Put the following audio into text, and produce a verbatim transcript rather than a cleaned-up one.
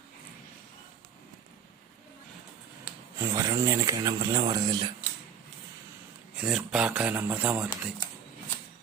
வரும்னு நினைக்கிற நம்பர்லாம் வருதில்லை, எதிர்பார்க்காத நம்பர் தான் வருது.